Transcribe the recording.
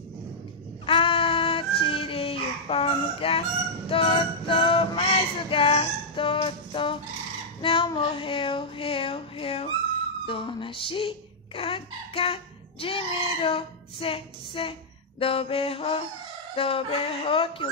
Atirei o pau no gato, tô, mas o gato tô, não morreu, reu, reu. Dona Chica admirou, cê, do berro que o